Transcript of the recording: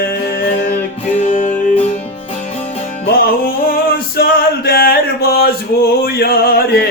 Kir. Mahu sal derbaz bu yarê.